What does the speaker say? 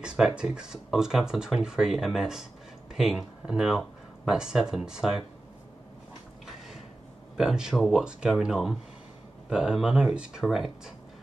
Expect it, 'cause I was going from 23 ms ping and now I'm at 7, so a bit unsure what's going on, but I know it's correct.